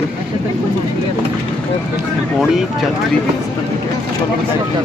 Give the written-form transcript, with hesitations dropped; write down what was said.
অনেক যাত্রী। চলো।